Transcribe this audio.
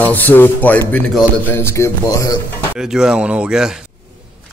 यहाँ से पाइप भी निकाल लेते हैं इसके बाहर। जो है ऑन हो गया।